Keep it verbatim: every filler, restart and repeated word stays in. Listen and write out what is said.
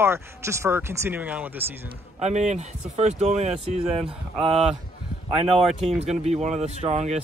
Just for continuing on with the season. I mean, it's the first dual meet of the season. Uh, I know our team's gonna be one of the strongest.